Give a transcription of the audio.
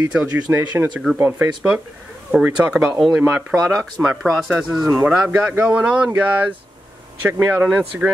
Detail Juice Nation. It's a group on Facebook where we talk about only my products, my processes, and what I've got going on, guys. Check me out on Instagram.